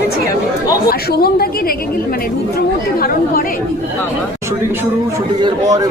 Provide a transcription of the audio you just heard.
আর সোহমদা কি রেগে গেল, মানে রুদ্রমূর্তি ধারণ করে? শুটিং শুরু, শুটিংয়ের পর।